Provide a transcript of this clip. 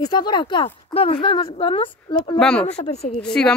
Está por acá. Vamos, vamos, vamos. Lo vamos a perseguir. Sí, vamos.